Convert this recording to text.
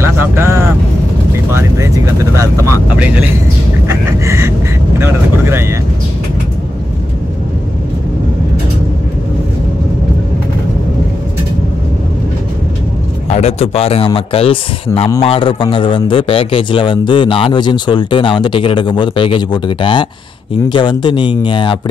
எல்லாம் சாப்பிட்டா நீ ஃபாரின் ரேஞ்சுக்கு வந்துட்டு தான் அர்த்தமா அப்படின்னு சொல்லி என்ன பண்ணுறது கொடுக்குறாங்க. அடுத்து பாருங்கள் மக்கள்ஸ், நம்ம ஆர்டர் பண்ணது வந்து பேக்கேஜில் வந்து நான்வெஜ்ஜுன்னு சொல்லிட்டு நான் வந்து டிக்கெட் எடுக்கும்போது பேக்கேஜ் போட்டுக்கிட்டேன். இங்கே வந்து நீங்கள் அப்படி.